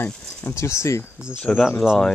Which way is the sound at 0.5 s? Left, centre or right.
Left.